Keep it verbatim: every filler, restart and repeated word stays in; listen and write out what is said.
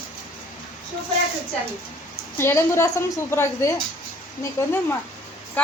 சூப்பராக இருக்குது சாமி. எலும்பு ரசம் சூப்பராக இருக்குது. இன்னைக்கு வந்து ம.